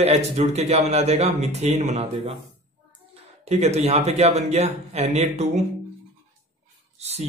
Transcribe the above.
H जुड़ के क्या बना देगा, मीथेन बना देगा। ठीक है, तो यहाँ पे क्या बन गया, Na2CO।